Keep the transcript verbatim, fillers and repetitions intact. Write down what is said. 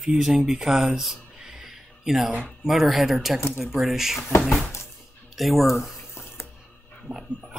Confusing because, you know, Motorhead are technically British, and they, they were.